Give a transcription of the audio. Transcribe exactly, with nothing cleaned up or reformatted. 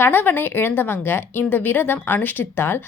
கணவனை இழந்தவங்க இந்த விரதம் அனுஷ்டித்தால்.